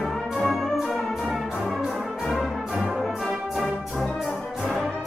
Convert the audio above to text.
(no speech)